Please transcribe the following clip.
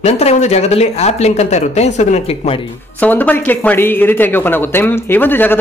ನಂತರ ಈ ಒಂದು ಜಾಗದಲ್ಲಿ ಆಪ್ ಲಿಂಕ್ ಅಂತ ಇರುತ್ತೆ, ಸೊ ಇದನ್ನ ಕ್ಲಿಕ್ ಮಾಡಿ. ಸೊ ಒಂದು ಬಾರಿ ಕ್ಲಿಕ್ ಮಾಡಿ ಈ ರೀತಿಯಾಗಿ ಓಪನ್ ಆಗುತ್ತೆ. ಈ ಒಂದು ಜಾಗದಲ್ಲಿ.